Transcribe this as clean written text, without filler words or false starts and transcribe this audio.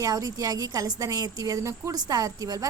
ಯಾವ ರೀತಿಯಾಗಿ ಕಲಿಸ್ದಾನೆ ಇರ್ತೀವಿ, ಅದನ್ನು ಕೂಡಿಸ್ತಾ ಇರ್ತೀವಲ್ವ.